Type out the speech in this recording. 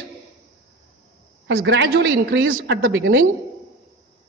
Has gradually increased at the beginning.